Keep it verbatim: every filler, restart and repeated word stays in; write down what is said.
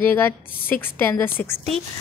जाएगा six ten ज़ा sixty.